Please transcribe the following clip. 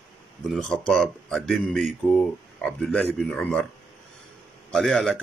bin al-Khattab, a den min bɛ yen ko Abdullahi bin Umar, ale y'a la.